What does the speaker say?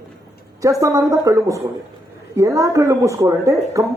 చేస్తాను కదా, కళ్ళు మూసుకోండి. ఎలా కళ్ళు మూసుకోవాలంటే?